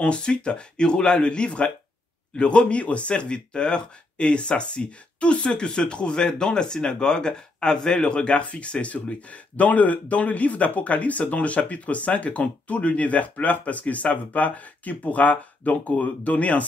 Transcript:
Ensuite, il roula le livre, le remit au serviteur et s'assit. Tous ceux qui se trouvaient dans la synagogue avaient le regard fixé sur lui. Dans le livre d'Apocalypse, dans le chapitre 5, quand tout l'univers pleure parce qu'ils ne savent pas qui pourra donc donner un